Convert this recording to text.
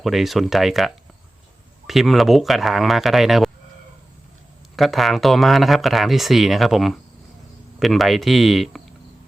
ผู้ใดสนใจก็ พิมพ์ระบุกระถางมาก็ได้นะครับ กระถางต่อมานะครับ กระถางที่4นะครับผม เป็นใบที่